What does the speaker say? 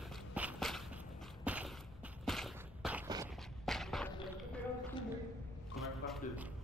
Como é que tá aqui?